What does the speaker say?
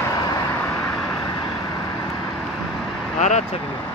Ara çekiliyor.